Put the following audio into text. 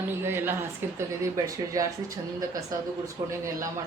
ಈಗ ಎಲ್ಲ ಹಾಸಿಗೆ ತೆಗೆದು, ಬೆಡ್ಶೀಟ್ ಜಾಡಿಸಿ, ಚಂದ ಕಸ ಅದು ಗುಡಿಸ್ಕೊಂಡಿನಿ, ಎಲ್ಲ.